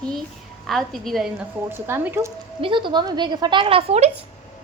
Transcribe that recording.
આવતી દિવાળીના ફોડશું. કા મીઠું? મીઠું, તું મમ્મી ભેગે ફટાકડા ફોડીશ?